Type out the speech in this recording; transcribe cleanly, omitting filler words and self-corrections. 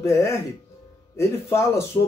Ele fala sobre